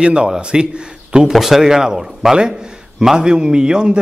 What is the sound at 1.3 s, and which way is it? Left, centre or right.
A man's voice, centre.